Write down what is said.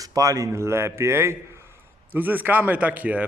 Spalin lepiej. Uzyskamy takie.